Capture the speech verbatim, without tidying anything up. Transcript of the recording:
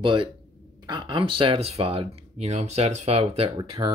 But I, I'm satisfied. You know, I'm satisfied with that return.